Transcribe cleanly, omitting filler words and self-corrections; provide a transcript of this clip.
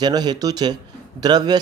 જેનો હેતુ છે દ્રવ્ય.